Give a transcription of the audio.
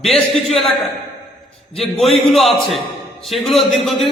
বেশ কিছু এলাকায় যে গইগুলো আছে সেগুলো দীর্ঘদিন।